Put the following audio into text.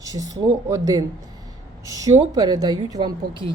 Число 1. Що передають вам покійні?